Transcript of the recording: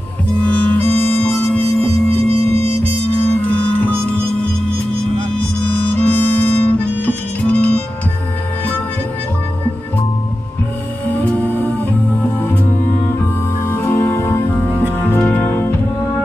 (no speech)